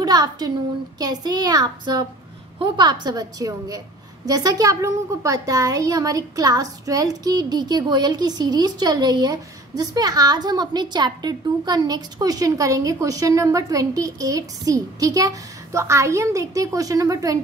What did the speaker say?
Good afternoon, कैसे हैं आप सब? होप आप सब अच्छे होंगे। जैसा कि आप लोगों को पता है, ये हमारी क्लास 12th की डीके गोयल की सीरीज चल रही है, जिसमें आज हम अपने चैप्टर 2 का नेक्स्ट क्वेश्चन करेंगे, question number 28C। ठीक है, तो आइए हम देखते हैं क्वेश्चन नंबर।